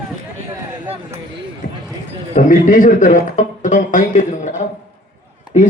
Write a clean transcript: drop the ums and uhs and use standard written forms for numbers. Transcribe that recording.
தம்பி, டீஷர்ட் தர வாங்கி வச்சுருங்கடா.